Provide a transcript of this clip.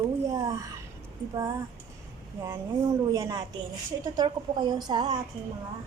Luya. Diba? Yan yung luya natin. So, itutour ko po kayo sa aking mga